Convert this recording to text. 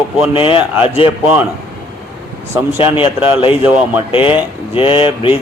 લોકોને આજે પણ સ્મશાન યાત્રા લઈ જવા માટે જે બ્રિજ.